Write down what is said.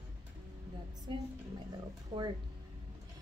That's it, my little port.